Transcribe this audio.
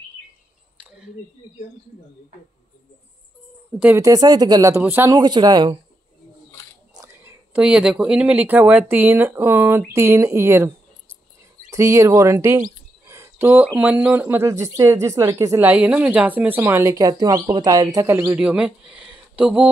ते सही तो गल्ला तो शानू के चढ़ाए हो। तो ये देखो इनमें लिखा हुआ है 3 year, 3 year warranty. तो मन्नो मतलब जिस लड़के से लाई है ना, मैं जहाँ से मैं सामान लेके आती हूँ, आपको बताया भी था कल वीडियो में, तो वो।